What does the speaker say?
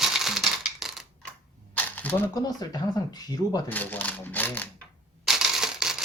이거는 끊었을 때 항상 뒤로 받으려고 하는 건데.